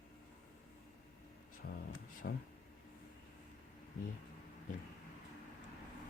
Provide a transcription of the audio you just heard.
4, 3, 2, 1.